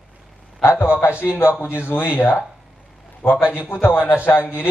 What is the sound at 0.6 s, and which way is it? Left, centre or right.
A man's voice, left.